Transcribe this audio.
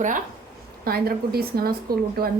சாயந்தரம் குட்டீஸ்ங்கெல்லாம் ஸ்கூல் விட்டு வந்து.